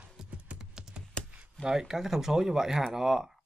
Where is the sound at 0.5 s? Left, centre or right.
Centre.